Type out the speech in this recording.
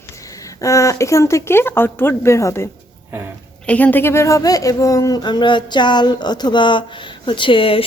এখান থেকে আউটপুট বের হবে। হ্যাঁ, এখান থেকে বের হবে এবং আমরা চাল অথবা হচ্ছে।